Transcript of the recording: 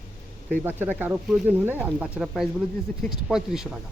তো এই বাচ্চাটা কারো প্রয়োজন হলে আমি বাচ্চাটার প্রাইস বলে দিয়েছি ফিক্সড 3500 টাকা।